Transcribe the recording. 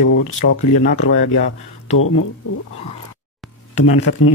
वो stock clear ना करवाया गया तो मैन्युफैक्चरिंग।